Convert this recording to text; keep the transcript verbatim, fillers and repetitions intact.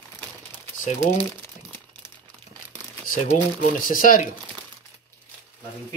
Según, según lo necesario.